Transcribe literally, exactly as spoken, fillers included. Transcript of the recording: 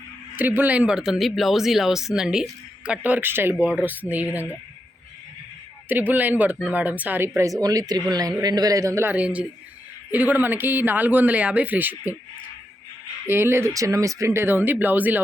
Triple nine పడుతుంది. Blouse ఇలా వస్తుందండి. Cut work style border వస్తుంది ఈ విధంగా. త్రిబుల్ నైన్ పడుతుంది madam sari price, only triple nine. రెండు వేల ఐదు వందలు ఆ రేంజ్ ఇది. ఇది కూడా మనకి నాలుగు వందల యాభై, ఫ్రీ షిప్పింగ్. ఏం లేదు, చిన్న మిస్ప్రింట్ ఏదో ఉంది. బ్లౌజ్ ఇలా.